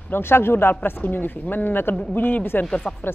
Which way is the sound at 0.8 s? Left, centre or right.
Left.